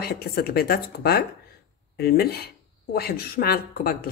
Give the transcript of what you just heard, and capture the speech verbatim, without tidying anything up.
واحد ثلاثة البيضات كبار، الملح، وواحد جوج معالق كبار.